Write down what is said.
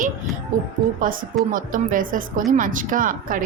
ఉప్పు పసుపు మొత్తం వేసేసుకొని మంచిగా కడిగి.